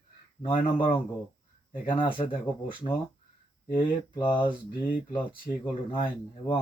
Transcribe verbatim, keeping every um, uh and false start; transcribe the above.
নয় নম্বর অঙ্ক। এখানে আছে দেখো প্রশ্ন, A plus B plus C equal to nine এবং।